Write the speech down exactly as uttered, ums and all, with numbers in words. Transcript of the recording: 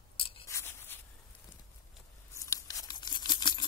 (no speech)